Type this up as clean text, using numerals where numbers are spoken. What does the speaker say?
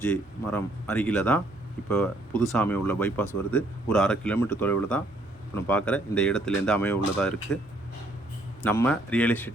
மரம் அருகில் தான் இப்போ புதுசாக அமைய உள்ள பைபாஸ் வருது. ஒரு அரை கிலோமீட்டர் தொலைவில் தான் இப்போ நம்ம பார்க்குற இந்த இடத்துலேருந்து அமைய உள்ளதாக இருக்குது. நம்ம ரியல் எஸ்டேட்.